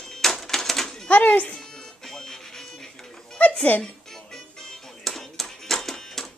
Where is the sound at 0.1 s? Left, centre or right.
Centre.